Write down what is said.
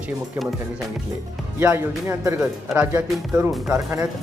मुख्यमंत्र्यांनी सांगितले. या योजनेअंतर्गत राज्यातील तरुण कारखान्यात.